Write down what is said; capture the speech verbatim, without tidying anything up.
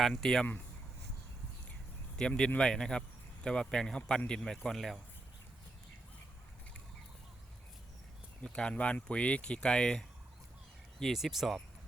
การเตรียม เตรียมดินไว้นะครับ แต่ว่าแปลงนี้เขาปั้นดินไว้ก่อนแล้ว มีการหว่านปุ๋ยขี้ไก่ ยี่สิบสอบ